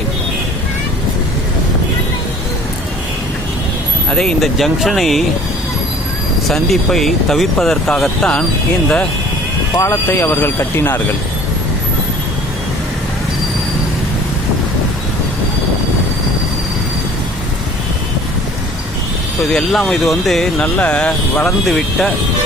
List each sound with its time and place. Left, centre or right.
4.1 s speech: centre
4.4 s speech: centre
6.5 s speech: centre
10.1 s speech: left
19.5 s speech: centre
20.6 s speech: centre